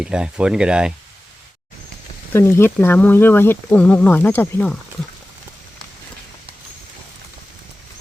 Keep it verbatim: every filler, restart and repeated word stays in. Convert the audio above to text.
อีกแล้วฝนก็ได้ ตัวนี้เฮ็ดหนามุยเรียกว่าเฮ็ดองค์นกหน่อยเนาะจ้ะพี่น้อง